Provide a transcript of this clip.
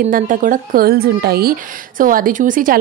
కిందంతా కూడా కర్ల్స్ ఉంటాయి. సో అది చూసి చాలా.